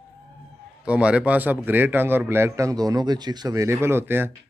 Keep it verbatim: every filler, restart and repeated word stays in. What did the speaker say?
तो हमारे पास अब ग्रे टंग और ब्लैक टंग दोनों के चिक्स अवेलेबल होते हैं।